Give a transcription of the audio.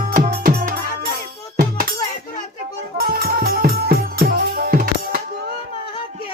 রাজার পুত্র মধু এত রাত্রে করুন। মধু মাকে।